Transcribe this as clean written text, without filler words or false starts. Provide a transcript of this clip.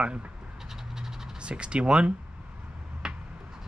61.